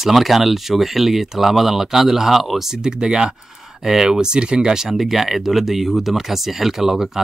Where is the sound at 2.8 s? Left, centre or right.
Centre.